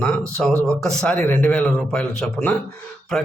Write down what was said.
ఒక్కసారి 2000 రూపాయల చొప్పున.